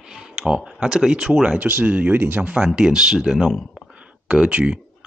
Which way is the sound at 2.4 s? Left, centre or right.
Centre.